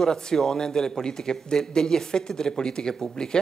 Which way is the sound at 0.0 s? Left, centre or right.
Centre.